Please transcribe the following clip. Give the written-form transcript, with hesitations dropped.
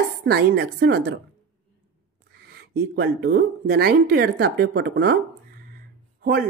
9xன்னு வந்துடும். Equal to இந்த 90 எடுத்து அப்படியே போட்டுக்கணும். ஹோல்.